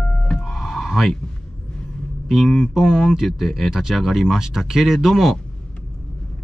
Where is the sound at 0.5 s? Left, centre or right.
Centre.